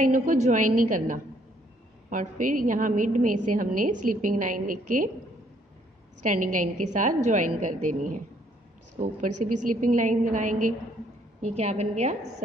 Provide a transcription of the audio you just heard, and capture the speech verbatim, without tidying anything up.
लाइनों को ज्वाइन नहीं करना और फिर यहाँ मिड में से हमने स्लीपिंग लाइन लेके स्टैंडिंग लाइन के साथ ज्वाइन कर देनी है। इसको ऊपर से भी स्लीपिंग लाइन लगाएंगे। ये क्या बन गया?